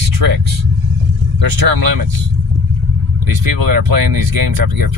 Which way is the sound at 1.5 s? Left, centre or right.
Right.